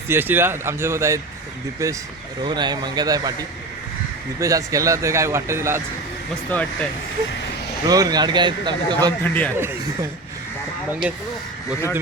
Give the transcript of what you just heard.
CSTला आमच्यासोबत आहेत दीपेश, रोहन आहे, मंग्यात आहे पाठी. दीपेश, आज खेळला तर काय वाटतं तुला आज? मस्त वाटतंय. रोहन गाडगे आहेत आमच्यासोबत. थंडी आहे. मंगेश गोष्टी.